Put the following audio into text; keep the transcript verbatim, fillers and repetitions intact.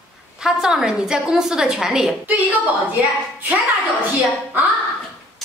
他仗着你在公司的权利，对一个保洁拳打脚踢啊！